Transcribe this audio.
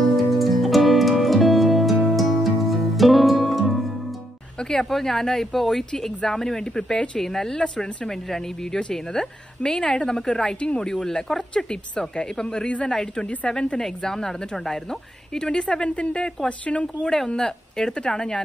Okay, അപ്പോൾ ഞാൻ ഇപ്പോൾ OET എക്സാമിന് വേണ്ടി പ്രിപ്പയർ ചെയ്യുന്ന എല്ലാ സ്റ്റുഡൻസിനും വേണ്ടിയിട്ടാണ് ഈ വീഡിയോ ചെയ്യുന്നത്. മെയിനായിട്ട് നമുക്ക് റൈറ്റിംഗ് മൊഡ്യൂളിൽ കുറച്ച് ടിപ്സൊക്കെ, ഇപ്പം റീസെന്റ് ആയിട്ട് 27th exam നടന്നിട്ടുണ്ടായിരുന്നു. ഈ 27th ക്വസ്റ്റ്യനും കൂടെ ഒന്ന് എടുത്തിട്ടാണ് ഞാൻ